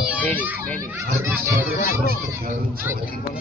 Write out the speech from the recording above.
हार्दिक स्वागत समस्त खेळाडूंच्या वतीने.